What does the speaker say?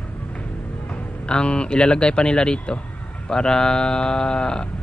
Ang ilalagay pa nila dito para.